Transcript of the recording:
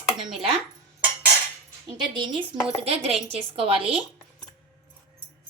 ఇలా. ఇంకా దీన్ని స్మూత్గా గ్రైండ్ చేసుకోవాలి.